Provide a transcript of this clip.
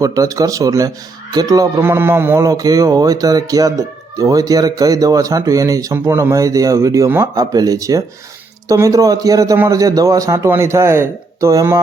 પર ટચ કરશો એટલે કેટલા પ્રમાણમાં મોલો કયો હોય ત્યારે ક્યાં હોય ત્યારે કઈ દવા છાંટવી એની સંપૂર્ણ માહિતી આ વિડીયોમાં આપેલી છે. તો મિત્રો, અત્યારે તમારે જે દવા છાંટવાની થાય તો એમાં.